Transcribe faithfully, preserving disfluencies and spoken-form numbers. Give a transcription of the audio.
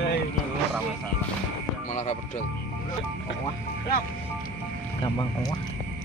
Ora masalah. Malah ra pedhot. Wah. Gampang wah.